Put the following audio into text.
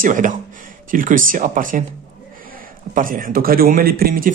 C وحده tel que c appartient. Donc هادو هما les primitives.